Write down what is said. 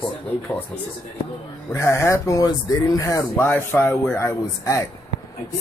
Let me pause myself. What had happened was they didn't have Wi-Fi where I was at.